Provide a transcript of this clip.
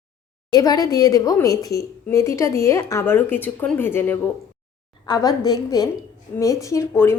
এবারে দিয়ে দেব মেথি। মেথিটা দিয়ে আবারও কিছুক্ষণ ভেজে নেব। আবার দেখবেন মেথির পরিমাণ।